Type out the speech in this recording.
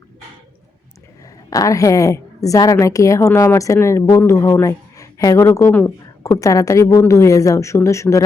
আর হ্যাঁ, যারা নাকি এখনও আমার চ্যানেলের বন্ধু হও নাই, হ্যাঁ গো কমু, খুব তাড়াতাড়ি বন্ধু হয়ে যাও। সুন্দর সুন্দর।